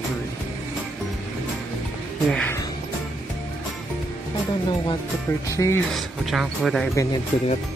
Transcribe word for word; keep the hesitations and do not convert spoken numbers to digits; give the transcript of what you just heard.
Yeah. I don't know what to purchase. Junk food I've been into it.